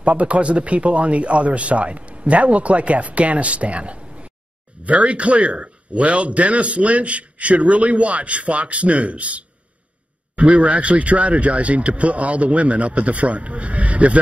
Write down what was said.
But because of the people on the other side. That looked like Afghanistan. Very clear. Well, Dennis Lynch should really watch Fox News. We were actually strategizing to put all the women up at the front. If